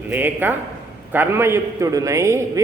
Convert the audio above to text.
లేక కర్మయుక్తుడునై.